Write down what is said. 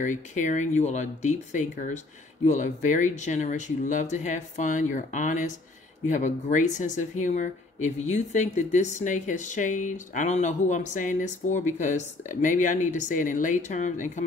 Very caring. You all are deep thinkers. You all are very generous. You love to have fun. You're honest. You have a great sense of humor. If you think that this snake has changed, I don't know who I'm saying this for, because maybe I need to say it in lay terms and come.